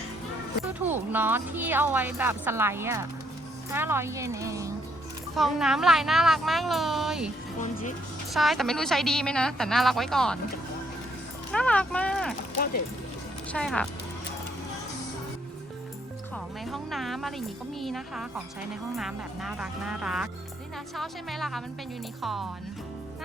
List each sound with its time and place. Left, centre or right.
0.7 s speech: centre
7.6 s speech: left
8.3 s speech: centre
11.5 s speech: centre
13.5 s speech: centre
16.3 s speech: centre